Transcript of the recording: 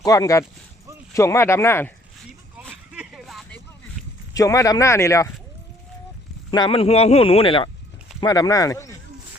ก่อนกับ ช่วงมาดำหน้า ช่วงมาดำหน้านี่แหล้ว น้ำมันหัวหูหนูนี่แหละ มาดำหน้านี่